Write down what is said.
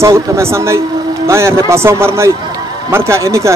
Soo dhamaysanay, Daanyare baa soo marnay. Marka ininka.